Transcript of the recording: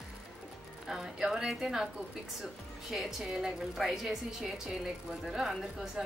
ఎవరైతే నాకు pics share చేయలేకపోతే, ట్రై చేసి షేర్ చేయలేకపోతారో అందరికోసం.